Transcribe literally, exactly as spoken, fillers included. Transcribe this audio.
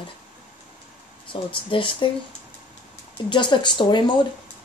So it's this thing, just like story mode.